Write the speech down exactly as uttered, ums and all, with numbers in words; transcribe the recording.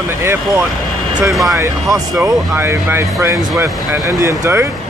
From the airport to my hostel, I made friends with an Indian dude.